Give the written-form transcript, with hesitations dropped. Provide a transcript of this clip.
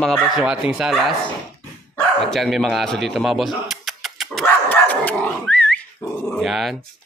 Mga boss, yung ating salas. At yan, may mga aso dito mga boss. Yan.